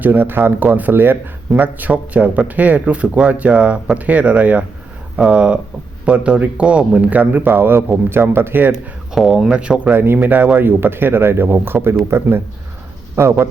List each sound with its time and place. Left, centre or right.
0.0 s speech: right
9.1 s speech: centre
9.9 s speech: right
13.2 s speech: right